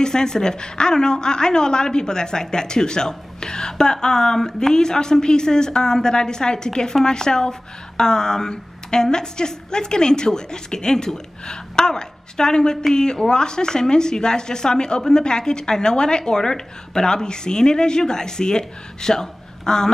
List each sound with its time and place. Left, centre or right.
0.0 s a woman's voice: centre